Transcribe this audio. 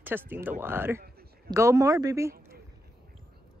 Testing the water. Go more, baby.